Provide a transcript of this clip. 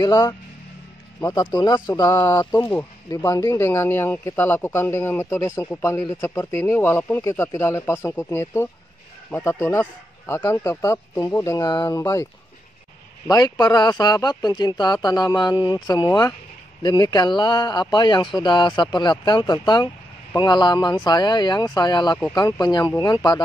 Bila mata tunas sudah tumbuh dibanding dengan yang kita lakukan dengan metode sungkupan lilit seperti ini, walaupun kita tidak lepas sungkupnya itu, mata tunas akan tetap tumbuh dengan baik. Baik para sahabat pencinta tanaman semua, demikianlah apa yang sudah saya perlihatkan tentang pengalaman saya yang saya lakukan penyambungan pada